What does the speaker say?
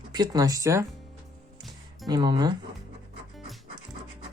15. Nie mamy.